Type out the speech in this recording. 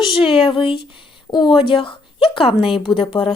Рожевий одяг. Яка в неї буде.